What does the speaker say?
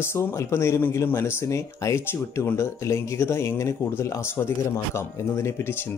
ദിവസവും അല്പനേരമെങ്കിലും മനസ്സിനെ അയച്ചു വിട്ടുകൊണ്ട് ലൈംഗികത എങ്ങനെ കൂടുതൽ ആസ്വാദ്യകരമാക്കാം എന്നതിനെപ്പറ്റി.